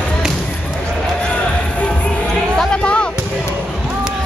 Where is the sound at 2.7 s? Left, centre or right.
Left.